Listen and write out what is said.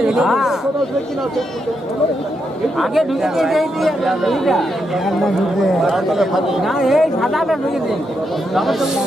আগে ঢুকে দিয়েছে না, এই সাদাটা ঢুকে দিয়েছে।